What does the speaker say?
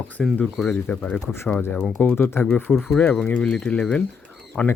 Toxin দূর করে দিতে পারে খুব সহজে, এবং কবুতর থাকবে ফুরফুরে এবং ইমিউনিটি লেভেল অনেক।